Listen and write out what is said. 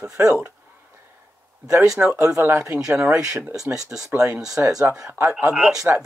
Fulfilled. There is no overlapping generation, as Mr. Splaine says. I've watched that